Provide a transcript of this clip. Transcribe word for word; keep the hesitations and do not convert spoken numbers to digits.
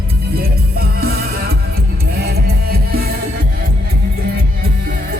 เพชรบ้านแพง